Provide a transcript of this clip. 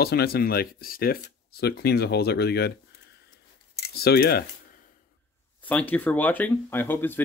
Also nice and like stiff, so it cleans the holes out really good. So yeah. Thank you for watching. I hope this video